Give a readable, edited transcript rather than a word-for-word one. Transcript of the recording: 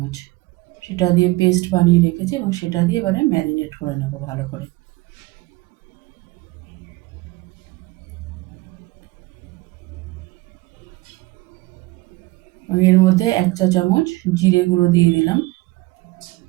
সেটা দিয়ে পেস্ট বানিয়ে রেখেছি এবং সেটা দিয়ে এবারে ম্যারিনেট করে নেব ভালো করে। এবং এর মধ্যে 1 চা চামচ জিরে গুঁড়ো দিয়ে দিলাম।